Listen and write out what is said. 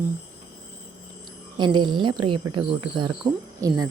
എന്റെ എല്ലാ പ്രിയപ്പെട്ട കൂട്ടുകാർക്കും ഇന്നത്തെ